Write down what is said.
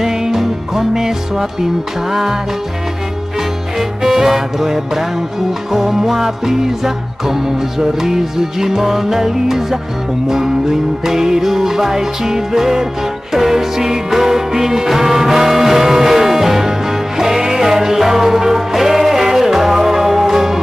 Começo a pintar. O quadro é branco como a brisa, como um sorriso de Mona Lisa. O mundo inteiro vai te ver. Eu sigo pintando. Hello, hello.